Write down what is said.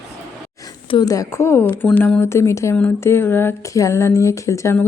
তো দেখো পূর্ণামনুতে মিঠাই মনুতে ওরা খেলনা নিয়ে খেলছে। আমরা।